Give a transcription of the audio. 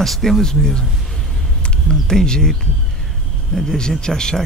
Nós temos mesmo. Não tem jeito, né, de a gente achar.